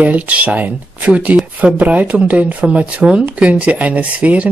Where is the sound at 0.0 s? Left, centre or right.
Right.